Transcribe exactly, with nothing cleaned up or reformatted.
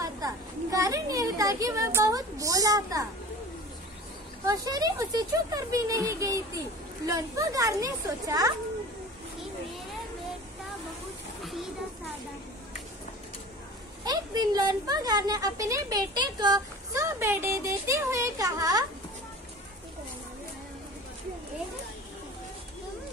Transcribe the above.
था। कारण यह था कि वह बहुत भोला था। होशियारी उसे छू कर भी नहीं गई थी। लोनपोगार ने सोचा कि मेरा बेटा बहुत सीधा साधा है। एक दिन लोनपोगार ने अपने बेटे को सौ भेड़ें देते हुए कहा, तुम।